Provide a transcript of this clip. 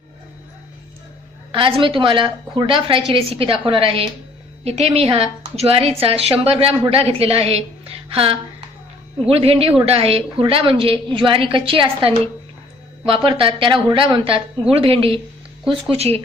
आज मी तुम्हाला हुरडा फ्रायची रेसिपी दाखवणार आहे. इथे मी हा ज्वारीचा 100 ग्रॅम हुरडा घेतलेला आहे. हा गुळभेंडी हुरडा आहे. हुरडा म्हणजे ज्वारी कच्ची असताना वापरतात, त्याला हुरडा म्हणतात. गुळभेंडी कुचकुची.